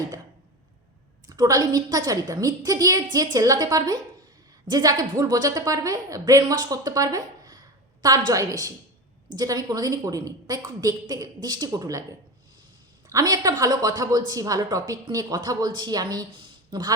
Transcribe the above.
Totally মিথ্যাচারিতা। মিথ্যে দিয়ে যে চেল্লাতে পারবে, যে যাকে ভুল বোঝাতে পারবে, ব্রেন ওয়াশ করতে পারবে, তার জয় বেশি, যেটা আমি কোনোদিনই করিনি। তাই খুব দেখতে দৃষ্টিকটু লাগে। আমি একটা ভালো কথা বলছি, ভালো টপিক নিয়ে কথা বলছি, আমি।